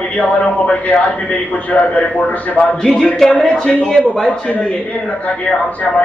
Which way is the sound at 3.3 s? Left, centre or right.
Left.